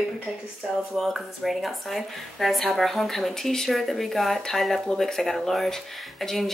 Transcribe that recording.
Protective style as well because it's raining outside. And I just have our homecoming t-shirt that we got, tied it up a little bit because I got a large, a jean.